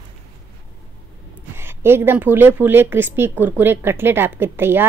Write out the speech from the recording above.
एकदम फूले फूले crispy Kurkure cutlet आपके तैयार।